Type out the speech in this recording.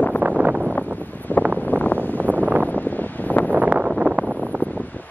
(no speech)